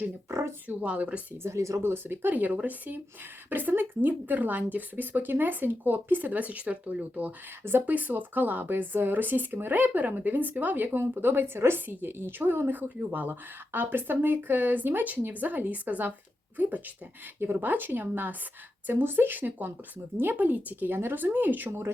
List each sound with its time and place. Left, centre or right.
0.3 s a sound: right
0.8 s speech: right
1.4 s speech: right
1.8 s speech: right
2.3 s speech: right
7.6 s speech: right
7.9 s speech: right